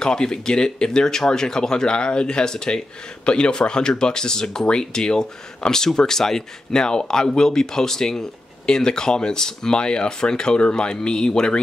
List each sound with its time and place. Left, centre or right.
0.0 s speech: centre